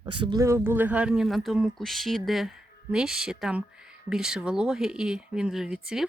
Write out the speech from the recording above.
Особливо були гарні на тому кущі, де нижче, там більше вологи, і він вже відцвів.